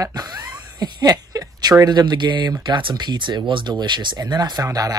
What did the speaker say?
Traded him the game, got some pizza. It was delicious. And then I found out I